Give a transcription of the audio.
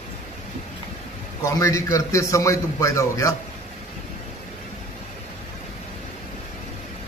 Comedy करते समय तुम पैदा हो गया।